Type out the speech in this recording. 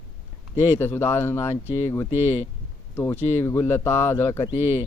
तेथ सुधानांची घुती तोची विगुलता झळकती.